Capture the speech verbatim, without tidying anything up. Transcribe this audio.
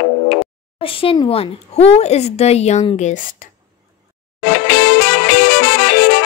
Question one. Who is the youngest?